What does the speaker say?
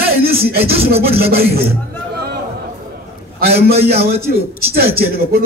Báyìí nísìn ẹ̀jẹ̀ sọ̀rọ̀ gbọ́dọ̀ lágbárí rẹ̀. Àìmọye àwọn tí ò títẹ̀ tiẹ̀ ní mọ̀ pé.